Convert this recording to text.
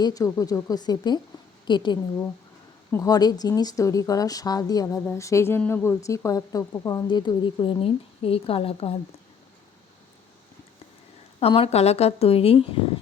চৌকো চৌকো শেপে কেটে নেব। ঘরের জিনিস তৈরি করার স্বাদই আলাদা, সেই জন্য বলছি কয়েকটা উপকরণ দিয়ে তৈরি করে নিন এই কালাকাঁদ। আমার কালাকাঁদ তৈরি।